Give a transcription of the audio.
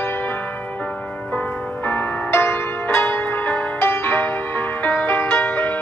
(no speech)